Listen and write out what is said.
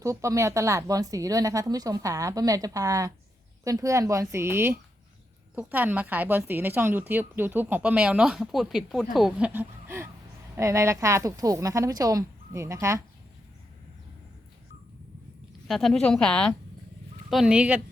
ทูบป้าแมวตลาดบอนสีด้วยนะคะท่านผู้ชมค่ะป้าแมวจะพาเพื่อนๆบอนสี ทุกท่านมาขายบอนสีในช่อง YouTube ของป้าแมวเนาะพูดผิดพูดถูก ในราคาถูกๆนะคะท่านผู้ชมนี่นะคะ ค่ะท่านผู้ชมค่ะ ต้นนี้ก็